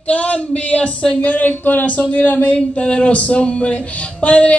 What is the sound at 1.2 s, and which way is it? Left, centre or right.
Speech, left.